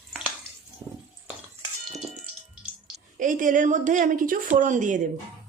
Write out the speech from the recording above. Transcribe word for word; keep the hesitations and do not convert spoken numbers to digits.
এই তেলের মধ্যেই আমি কিছু ফোড়ন দিয়ে দেব।